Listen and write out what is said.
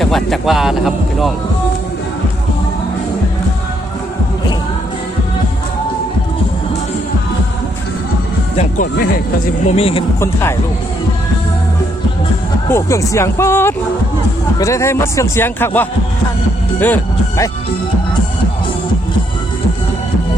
จากวัดจากวานะครับพี่น้อง อย่างกดไม่เห็นก็สิโมมีเห็นคนถ่ายรูป โอ้เครื่องเสียงเปิด ไปได้ไทยมัดเครื่องเสียงคักบ่ เออไป